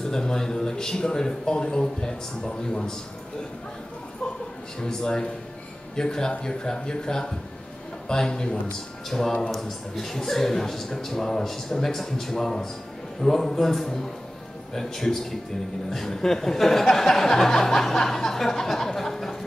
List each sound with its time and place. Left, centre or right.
0.0 s speech: centre
4.7 s speech: centre